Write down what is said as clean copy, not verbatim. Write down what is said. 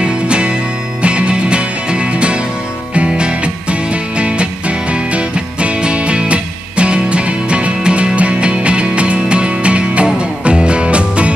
(no speech)